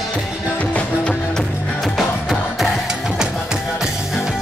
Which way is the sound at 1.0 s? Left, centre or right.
Centre.